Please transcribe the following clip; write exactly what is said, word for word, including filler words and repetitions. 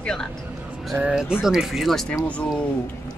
Campeonato? É, dentro da U N F G nós temos o